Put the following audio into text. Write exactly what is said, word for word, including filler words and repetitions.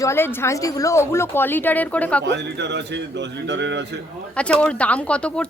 জলের ঝাঁঝরিগুলো ওগুলো ক লিটারের করে কাকু? পাঁচ লিটার আছে, দশ লিটারের আছে। আচ্ছা, ওর দাম কত পড়ছে?